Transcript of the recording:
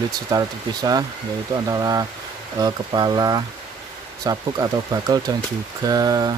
Secara terpisah, yaitu antara kepala sabuk atau buckle dan juga.